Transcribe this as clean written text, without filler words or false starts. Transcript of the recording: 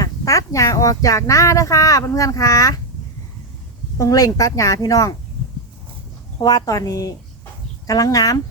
ตัดหญ้าออกจากหน้าเด้อค่ะเพื่อนๆค่ะ ต้องเร่งตัดหญ้าพี่น้อง เพราะว่าตอนนี้ กำลังงาม